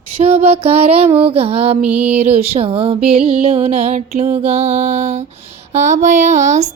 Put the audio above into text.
శుభకరముగా మీరు శోభిల్లునట్లుగా అభయహస్త.